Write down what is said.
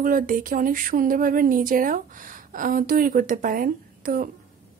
দেখে অনেক সুন্দরভাবে নিজেরাও তৈরি করতে পারেন। তো।